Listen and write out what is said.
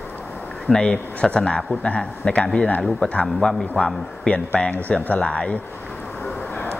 ในศาสนาพุทธนะฮะในการพิจารณารูปธรรมว่ามีความเปลี่ยนแปลงเสื่อมสลาย